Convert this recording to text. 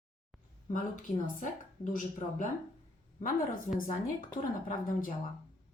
Malutki nosek, duży problem. Mamy rozwiązanie, które naprawdę działa.